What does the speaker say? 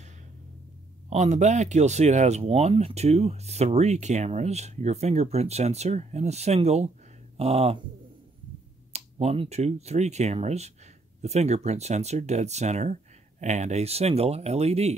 On the back, you'll see it has 1, 2, 3 cameras, your fingerprint sensor, and a single 1, 2, 3 cameras, the fingerprint sensor dead center, and a single LED.